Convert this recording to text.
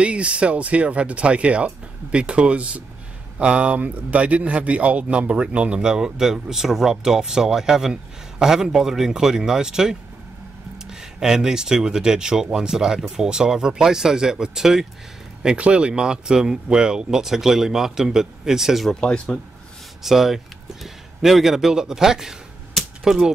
These cells here I've had to take out because they didn't have the old number written on them. They were sort of rubbed off, so I haven't bothered including those two. And these two were the dead short ones that I had before. So I've replaced those out with two and clearly marked them. Well, not so clearly marked them, but it says replacement. So now we're going to build up the pack, put it all